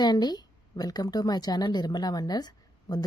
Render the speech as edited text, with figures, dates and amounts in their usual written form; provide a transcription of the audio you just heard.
అండి, welcome to my channel Nirmala wonders.